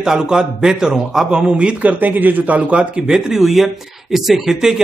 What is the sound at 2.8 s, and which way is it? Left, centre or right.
A man's voice, centre.